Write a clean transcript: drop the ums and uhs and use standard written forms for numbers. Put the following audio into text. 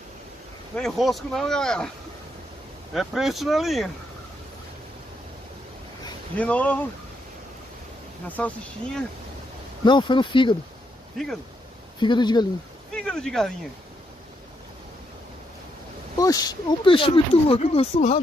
Não é enrosco não, galera. É peixe na linha. De novo. Na salsichinha. Não, foi no fígado. Fígado? Fígado de galinha. Fígado de galinha. Oxe, um peixe muito louco do nosso lado.